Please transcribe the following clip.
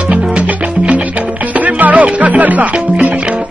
Simaro Kasasa.